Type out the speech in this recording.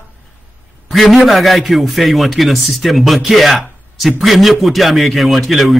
Premye bagay ke yo fè, yo antre nan sistèm bankè a. Se premye kote Ameriken yo antre lè yo.